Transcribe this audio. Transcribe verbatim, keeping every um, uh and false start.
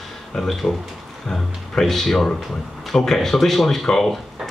A little um, précis or a poem. Okay, so this one is called.